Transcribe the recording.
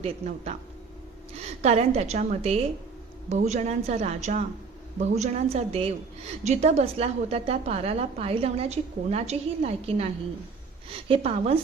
देत नव्हता. कारण त्याच्या मते बहुजनांचा राजा, बहुजनांचा देव जिथं बसला होता त्या पाराला पाय लावण्याची कोणाचीही लायकी नाही. हे पावन.